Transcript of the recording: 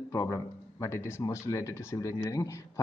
Problem, but it is most related to civil engineering.